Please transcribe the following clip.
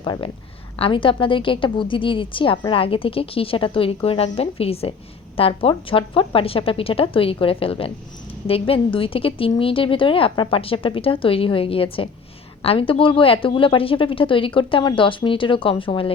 পারবেন। আমি তো আপনাদেরকে একটা বুদ্ধি দিয়ে দিচ্ছি, আপনারা আগে থেকে খিসাটা তৈরি করে রাখবেন ফ্রিজে, তারপর ঝটপট পাটিসাপটা পিঠাটা তৈরি করে ফেলবেন। দেখবেন 2 থেকে 3 মিনিটের ভেতরে আপনার পাটিসাপটা পিঠা তৈরি হয়ে গিয়েছে। আমি তো বলবো এতগুলো পাটিসাপটা পিঠা তৈরি করতে আমার 10 মিনিটেরও কম সময় লেগেছে।